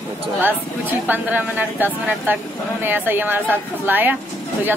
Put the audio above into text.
बस कुछ ही 15 minute 10 minute तक उन्होंने ऐसा ही हमारे साथ फुसलाया। तो जब